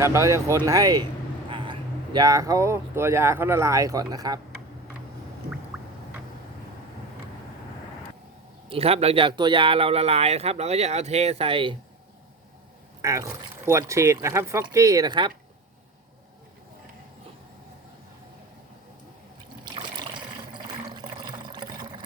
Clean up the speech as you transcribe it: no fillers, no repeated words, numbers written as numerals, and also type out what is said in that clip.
ครับเราจะคนให้ ยาเขาตัวยาเขาละลายก่อนนะครับ ครับหลังจากตัวยาเราละลายนะครับ เราก็จะเอาเทใส่ ขวดฉีดนะครับฟอกกี้นะครับ